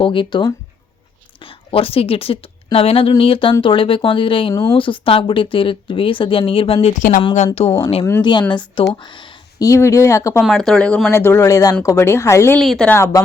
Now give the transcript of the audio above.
ಹೋಗಿತ್ತು. ಒರೆಸಿ ಗಿಡ್ಸಿ ನಾವೇನಾದರೂ ನೀರು ತಂದು ತೊಳಿಬೇಕು ಅಂದಿದ್ರೆ ಇನ್ನೂ ಸುಸ್ತಾಗ್ಬಿಟ್ಟಿರ್ತಿದ್ವಿ. ಸದ್ಯ ನೀರು ಬಂದಿದ್ದಕ್ಕೆ ನಮಗಂತೂ ನೆಮ್ಮದಿ ಅನ್ನಿಸ್ತು. ಈ ವಿಡಿಯೋ ಯಾಕಪ್ಪ ಮಾಡ್ತಾಳೆ ಇವ್ರ ಮನೆ ಧೂಳು ಹೊಳೆದ ಅನ್ಕೋಬೇಡಿ. ಹಳ್ಳೀಲಿ ಈ ಥರ ಹಬ್ಬ.